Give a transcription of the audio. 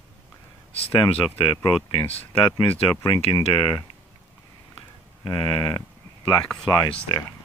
stems of the broad beans. That means they're bringing their black flies there.